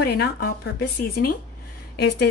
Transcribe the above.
Morena all-purpose seasoning. Este.